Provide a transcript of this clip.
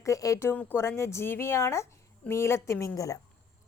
ഏറ്റവും കുറഞ്ഞ ജീവിയാണ് നീലത്തിമിംഗലം.